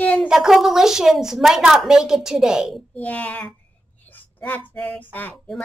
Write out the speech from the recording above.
The Coalitions might not make it today. Yeah, that's very sad.